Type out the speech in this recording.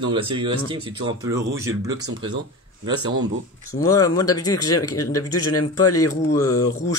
Dans la série Race Team, c'est toujours un peu le rouge et le bleu qui sont présents. Mais là, c'est vraiment beau. Moi d'habitude, je n'aime pas les roues rouges.